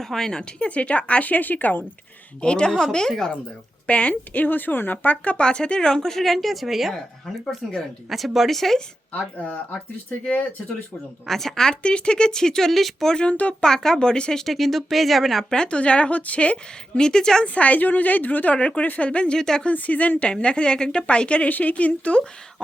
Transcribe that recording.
হয় না, ঠিক আছে? এটা 80-80 কাউন্ট। এটা হবে আরামদায়ক। প্যান্ট, এ হচ্ছে ওড়না, পাক্কা 5 হাতের। রংকসের গ্যারান্টি আছে ভাইয়া? হ্যাঁ, 100% গ্যারান্টি। আচ্ছা, বডি সাইজ? 38 থেকে 46 পর্যন্ত। আচ্ছা, 38 থেকে 46 পর্যন্ত পাকা বডি সাইজটা কিন্তু পেয়ে যাবেন আপনারা। তো যারা হচ্ছে নিতে চান, সাইজ অনুযায়ী দ্রুত অর্ডার করে ফেলবেন, যেহেতু এখন সিজন টাইম, দেখা যায় এক একটা পাইকার এসেই কিন্তু।